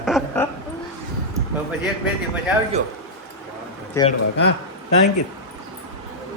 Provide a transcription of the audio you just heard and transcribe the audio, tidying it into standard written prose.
તો પછી એક બે દી પછી આવજો તેડવા. હા, કાંઈ.